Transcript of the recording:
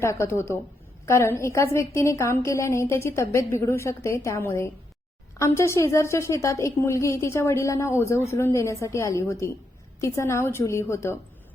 टाकत होतो, कारण एकाच व्यक्तीने काम केल्याने त्याची तब्येत बिघडू शकते. त्यामुळे आमच्या शेजारच्या शेतात एक मुलगी तिच्या वडिलांना ओझं उचलून देण्यासाठी आली होती. तिचं नाव जुली होतं.